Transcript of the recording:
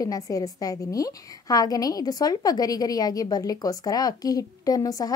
ಸೇರಿಸ್ತಾ ಇದ್ದೀನಿ. ಹಾಗೆಯೇ ಇದು ಸ್ವಲ್ಪ ಗರಿ ಗರಿಯಾಗಿ ಬರಲಿಕ್ಕೋಸ್ಕರ ಅಕ್ಕಿ ಹಿಟ್ಟನ್ನು ಸಹ